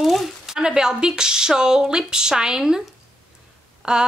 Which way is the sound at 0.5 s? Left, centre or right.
Centre.